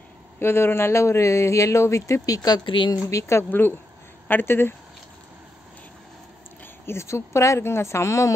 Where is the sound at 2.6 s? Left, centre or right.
Left.